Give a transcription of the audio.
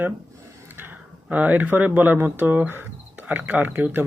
এরপরে বলার মতো আর কেউ তেমন।